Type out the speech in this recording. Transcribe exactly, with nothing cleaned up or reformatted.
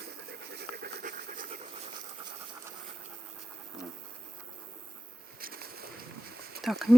Так.